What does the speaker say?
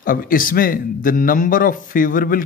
अब इसमें the number of favourable